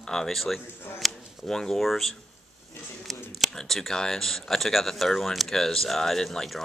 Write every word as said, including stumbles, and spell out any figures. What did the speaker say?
Obviously. One Gorz and two Caius. I took out the third one because uh, I didn't like drawing.